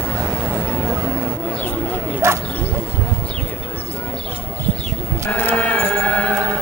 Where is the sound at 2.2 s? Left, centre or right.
Right.